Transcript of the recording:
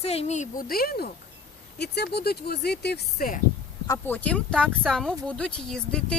Цей мій будинок, і це будуть возити все. А потім так само будуть їздити.